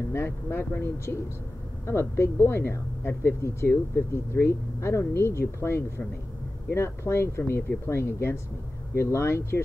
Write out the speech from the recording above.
Macaroni and cheese. I'm a big boy now at 52, 53. I don't need you playing for me. You're not playing for me if you're playing against me. You're lying to